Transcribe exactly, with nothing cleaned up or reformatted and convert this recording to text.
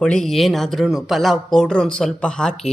ಏನಾದ್ರೂ ಪಲಾವ್ ಪೌಡ್ರ್ ಒಂದು ಸ್ವಲ್ಪ ಹಾಕಿ.